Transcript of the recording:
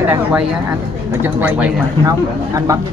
Đang quay á anh, đang quay nhưng mà không, anh bấm.